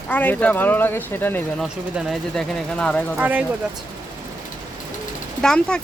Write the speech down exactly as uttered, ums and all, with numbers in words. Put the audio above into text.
যেটা ভালো লাগে সেটা নেবেন, অসুবিধা নাই। এই যে দেখেন এখানে আড়াই গজ আড়াই গজ আছে। দাম থাকছে।